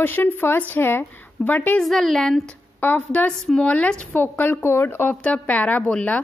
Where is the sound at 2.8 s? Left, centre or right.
Centre.